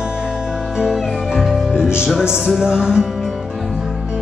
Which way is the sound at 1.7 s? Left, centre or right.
Right.